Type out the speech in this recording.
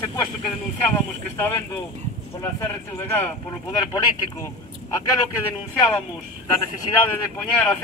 Secuestro que denunciábamos que está habendo pola CRTVG, polo poder político, aquelo que denunciábamos da necesidade de poñer a